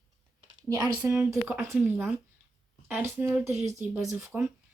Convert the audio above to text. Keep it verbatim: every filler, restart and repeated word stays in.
Nie Arsenal, tylko A C Milan. Arsenal też jest jej bazówką.